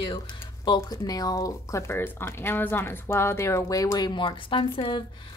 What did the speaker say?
Bulk nail clippers on Amazon as well. They were way, way more expensive.